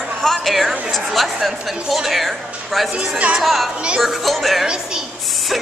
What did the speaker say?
Hot air, which is less dense than cold air, rises to the top, where cold air.